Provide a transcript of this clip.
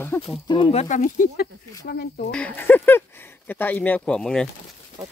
มันเบิดปะมี ว่าแม่นโต กระต่ายอีแม่ขวบมึงเนี่ย